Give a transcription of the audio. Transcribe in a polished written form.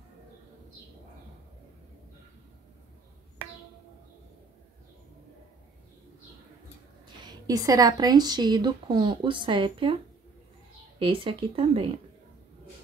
E será preenchido com o sépia, esse aqui também.